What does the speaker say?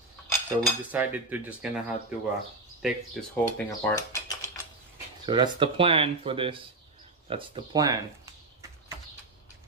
So we decided to just gonna have to take this whole thing apart. So that's the plan for this. That's the plan.